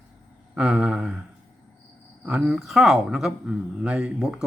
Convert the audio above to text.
อันค่าวนะครับ ในบทก